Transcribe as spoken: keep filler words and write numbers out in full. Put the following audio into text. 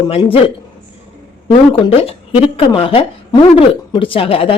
மஞ்சள் நூல் கொண்டு இறுக்கமாக மூன்று முடிச்சாக, அதாவது.